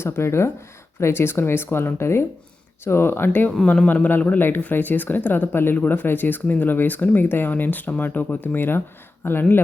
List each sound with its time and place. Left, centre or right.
0.0 s speech: left
3.7 s a man's voice: centre